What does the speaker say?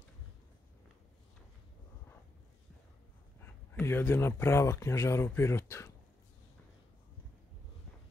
Jedina prava knjižara u Pirotu.